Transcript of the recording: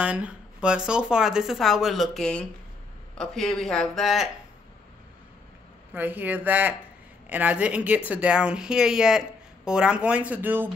But so far, this is how we're looking. Up here we have that. Right here, that. And I didn't get to down here yet. But what I'm going to do